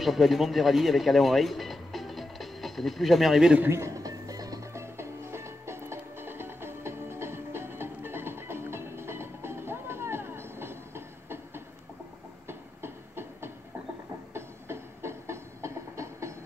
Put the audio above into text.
Championnat du monde des rallyes avec Alain Oreille. Ça n'est plus jamais arrivé depuis.